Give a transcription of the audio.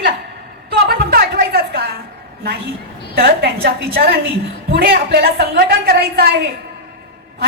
तो आपण फक्त आठवायचाच का? नाही, तर त्यांच्या विचारांनी पुढे आपल्याला संघटन करायचं आहे.